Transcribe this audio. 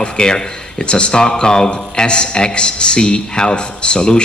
Healthcare. It's a stock called SXC Health Solutions.